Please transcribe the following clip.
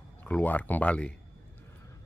Keluar kembali.